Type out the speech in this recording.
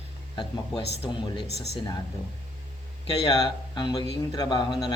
At mapwestong muli sa Senado. Kaya ang magiging trabaho na lang